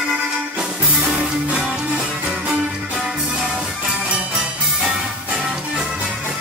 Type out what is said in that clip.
(no speech)